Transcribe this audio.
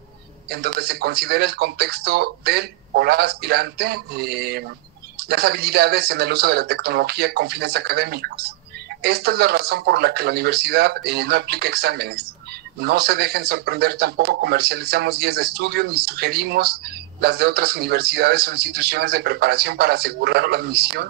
en donde se considera el contexto del o la aspirante, las habilidades en el uso de la tecnología con fines académicos. Esta es la razón por la que la universidad no aplica exámenes. No se dejen sorprender, tampoco comercializamos guías de estudio ni sugerimos las de otras universidades o instituciones de preparación para asegurar la admisión.